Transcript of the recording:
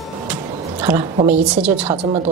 好了，我们一次就炒这么多。